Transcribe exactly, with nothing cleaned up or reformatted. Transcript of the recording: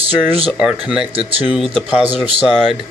Resistors are connected to the positive side.